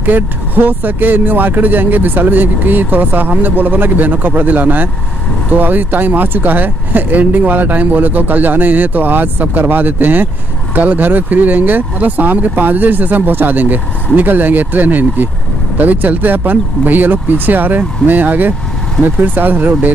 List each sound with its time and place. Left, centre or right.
0.0 s speech: right